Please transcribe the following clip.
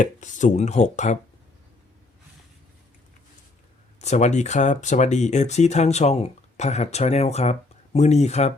706 ครับ สวัสดีครับ สวัสดี FC ทางช่องพหัส Channel ครับ มื้อนี้ครับ